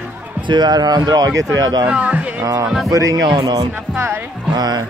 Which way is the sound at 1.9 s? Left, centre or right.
Centre.